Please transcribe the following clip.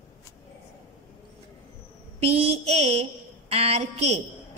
PARK.